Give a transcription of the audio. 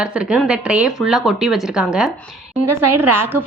இருக்குது. இந்த ட்ரே ஃபுல்லாக கொட்டி வச்சுருக்காங்க. இந்த சைடு ரேக்கு.